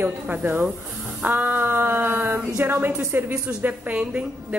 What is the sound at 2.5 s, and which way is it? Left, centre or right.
A woman's voice, right.